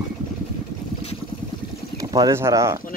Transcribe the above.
پا دے سارا۔